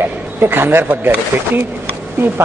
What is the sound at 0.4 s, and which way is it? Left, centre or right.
A man's voice, right.